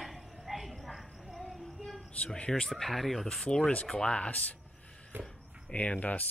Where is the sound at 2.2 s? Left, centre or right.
Left.